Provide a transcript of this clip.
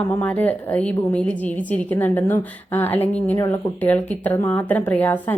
അമ്മമാർ ഈ ഭൂമിയിൽ ജീവിച്ചിരിക്കുന്നുണ്ടെന്നും അല്ലെങ്കിൽ ഇങ്ങനെയുള്ള കുട്ടികൾക്ക് ഇത്രമാത്രം പ്രയാസം.